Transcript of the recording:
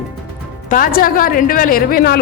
తాజాగా 2024.